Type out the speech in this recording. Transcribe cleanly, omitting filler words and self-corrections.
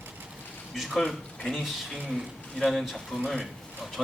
뮤지컬 배니싱이라는 작품을 전